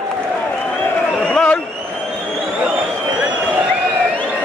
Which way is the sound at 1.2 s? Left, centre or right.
Centre.